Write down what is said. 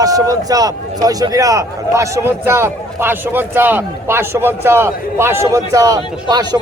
550, 600 গিরা, 550, 550, 550, 550, 500।